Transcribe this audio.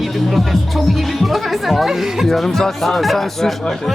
Çok iyi bir profesyonel. Abi yarım saat sürer, sen sür.